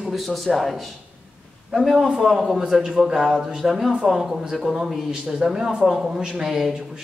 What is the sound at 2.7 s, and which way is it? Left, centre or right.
Speech, centre.